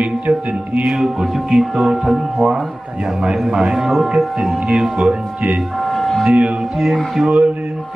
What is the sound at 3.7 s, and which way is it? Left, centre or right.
Speech, centre.